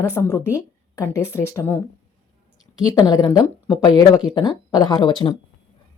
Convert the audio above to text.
సమృద్ధి కంటే శ్రేష్టము. కీర్తనల గ్రంథం 37వ కీర్తన 16వ వచనం.